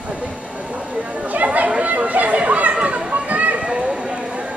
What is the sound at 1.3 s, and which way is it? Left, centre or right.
Chatter, right.